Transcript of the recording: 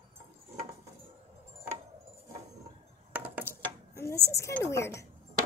And this is kind of weird.